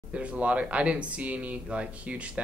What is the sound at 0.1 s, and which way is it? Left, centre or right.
Speech, centre.